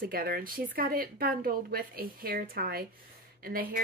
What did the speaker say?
Together, and she's got it bundled with a hair tie, and the hair